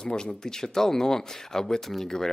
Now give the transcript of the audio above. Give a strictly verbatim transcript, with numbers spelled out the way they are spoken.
Возможно, ты читал, но об этом не говорят.